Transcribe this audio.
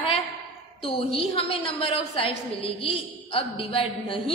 है तो ही हमें number of sides मिलेगी। अब डिवाइड नहीं।